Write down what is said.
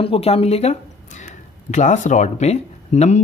हमको क्या मिलेगा, ग्लास रॉड में नंबर।